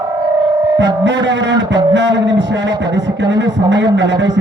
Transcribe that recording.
13వ round 14 నిమిషాల 10 సెకండ్లు, సమయం 40.